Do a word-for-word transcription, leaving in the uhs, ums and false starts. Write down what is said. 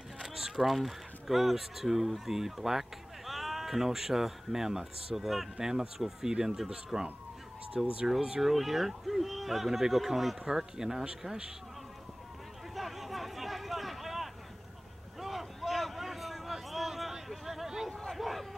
Scrum goes to the Black Kenosha Mammoths. So the Mammoths will feed into the scrum. Still zero zero here at Winnebago County Park in Oshkosh.